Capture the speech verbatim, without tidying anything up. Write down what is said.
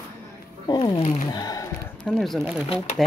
And then there's another whole bag.